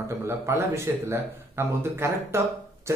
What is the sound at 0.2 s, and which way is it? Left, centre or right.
A man's voice, right.